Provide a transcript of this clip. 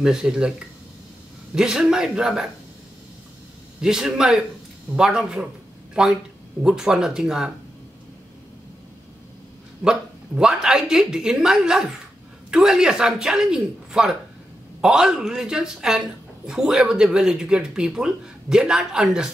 Message like, this is my drawback. This is my bottom point, good for nothing I am. But what I did in my life, 12 years, I'm challenging for all religions and whoever the well-educated people, they not understand.